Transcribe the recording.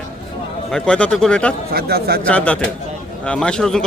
ভাই, কয় দাঁতের গরু এটা? চার দাঁতের। মাংসের ওজন?